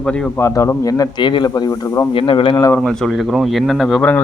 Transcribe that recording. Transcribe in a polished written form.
பதிவு பார்த்தாலும் என்ன தேதியில் பதிவிட்டிருக்கிறோம், என்ன விலை நிலவரங்கள் சொல்லியிருக்கிறோம், என்னென்ன விவரங்கள்.